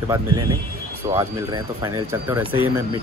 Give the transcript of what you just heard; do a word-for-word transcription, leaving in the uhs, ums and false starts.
बाद मिले नहीं, सो आज मिल रहे हैं तो फाइनल चलते हैं। और ऐसे ही मैं।